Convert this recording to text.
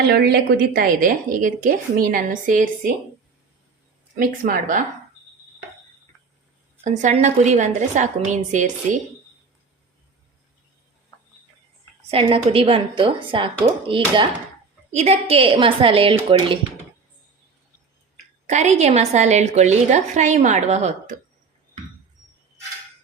ಒಳ್ಳೆ ಕುದೀತಾ ಇದೆ. ಈಗ ಇದಕ್ಕೆ ಮೀನನ್ನು ಸೇರಿಸಿ ಮಿಕ್ಸ್ ಮಾಡುವ. ಒಂದು ಸಣ್ಣ ಕುದಿ ಬಂದರೆ ಸಾಕು. ಮೀನು ಸೇರಿಸಿ ಸಣ್ಣ ಕುದಿ ಬಂತು, ಸಾಕು. ಈಗ ಇದಕ್ಕೆ ಮಸಾಲೆ ಎಳ್ಕೊಳ್ಳಿ, ಕರಿಗೆ ಮಸಾಲೆ ಎಳ್ಕೊಳ್ಳಿ. ಈಗ ಫ್ರೈ ಮಾಡುವ ಹೊತ್ತು.